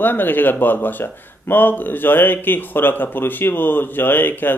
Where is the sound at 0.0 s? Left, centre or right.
Left.